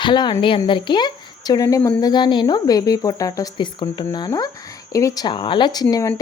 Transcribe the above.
Hello అండి అందరికీ. చూడండి, ముందుగా నేను బేబీ పొటాటోస్ తీసుకుంటున్నాను. ఇవి చాలా చిన్నవంటే.